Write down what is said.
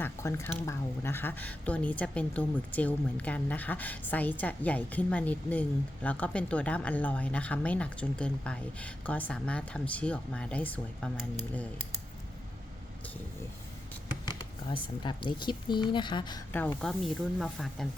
หนักค่อนข้างเบานะคะ ตัวนี้จะเป็นตัวหมึกเจลเหมือนกันนะคะ ไซส์จะใหญ่ขึ้นมานิดนึง แล้วก็เป็นตัวด้ามอัลลอยนะคะ ไม่หนักจนเกินไป ก็สามารถทำชื่อออกมาได้สวยประมาณนี้เลย โอเค ก็สำหรับในคลิปนี้นะคะ เราก็มีรุ่นมาฝากกัน